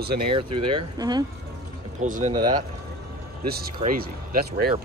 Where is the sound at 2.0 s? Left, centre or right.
Right.